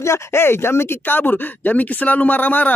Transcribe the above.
Hei, jangan miki kabur, jangan miki selalu marah-marah.